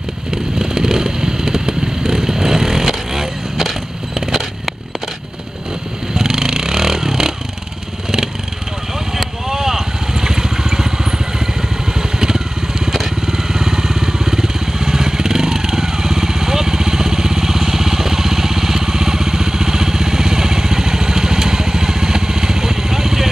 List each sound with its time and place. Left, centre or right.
0.3 s vehicle: centre
6.1 s vehicle: centre
9.1 s vehicle: centre
12.8 s motorcycle: centre